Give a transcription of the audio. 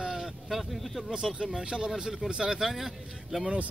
300 متر بنوصل القمه، ان شاء الله بنرسل لكم رسالة ثانية لما نوصل.